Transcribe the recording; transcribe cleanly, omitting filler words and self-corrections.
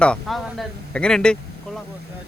എങ്ങനെയുണ്ട്? കൊള്ളാം.